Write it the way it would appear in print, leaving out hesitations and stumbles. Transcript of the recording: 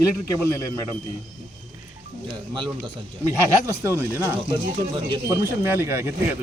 Electric cable नेले madam ती. मालवण कसालच्या. मी ह्याच रस्त्यावर नेली ना. परमिशन मिळाली काय? घेतली काय?